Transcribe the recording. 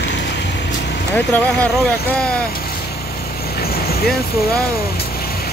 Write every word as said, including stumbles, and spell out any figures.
Ahí trabaja Robe acá, bien sudado.